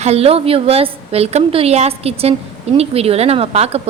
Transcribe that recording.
Hello viewers, welcome to Riyas kitchen. இன்றைக்கி வீடியோவில் நம்ம பார்க்க